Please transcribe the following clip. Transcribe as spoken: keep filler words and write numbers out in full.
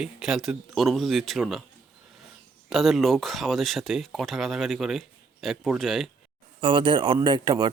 খেলতে অনুমতি দিচ্ছিল না। তাদের লোক আমাদের সাথে কথা কাটাকাটি করে এক পর্যায়ে আমাদের অন্য একটা মাঠ।